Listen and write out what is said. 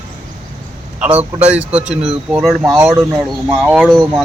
అడగకుండా తీసుకొచ్చిండు పోరాడు. మావాడు ఉన్నాడు, మావాడు మా.